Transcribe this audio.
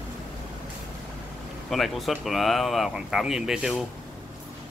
Con này công suất của nó vào khoảng 8.000 BTU.